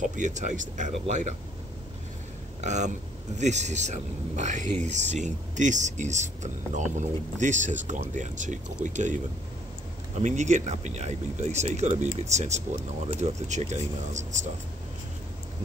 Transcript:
Hoppier taste, add it later. This is amazing. This is phenomenal. This has gone down too quick even. I mean, you're getting up in your ABV, so you've got to be a bit sensible at night. I do have to check emails and stuff.